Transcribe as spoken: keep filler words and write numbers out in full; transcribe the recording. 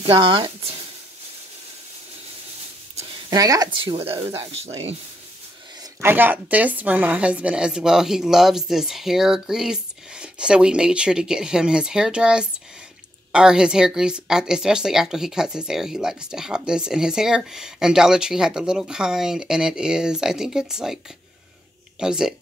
Got, and I got two of those actually. I got this for my husband as well. He loves this hair grease. So we made sure to get him his hair dress or his hair grease, especially after he cuts his hair. He likes to have this in his hair. And Dollar Tree had the little kind, and it is, I think it's like, what is it?